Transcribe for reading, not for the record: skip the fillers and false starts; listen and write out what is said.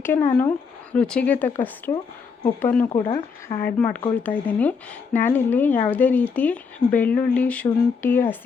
ಅದಕ್ಕೆ ನಾನು ರುಚಿಗೆ ತಕ್ಕಷ್ಟು ಉಪ್ಪನ್ನು ಕೂಡ ಆ್ಯಡ್ ಮಾಡ್ಕೊಳ್ತಾ ಇದ್ದೀನಿ. ನಾನಿಲ್ಲಿ ಯಾವುದೇ ರೀತಿ ಬೆಳ್ಳುಳ್ಳಿ, ಶುಂಠಿ, ಹಸಿ.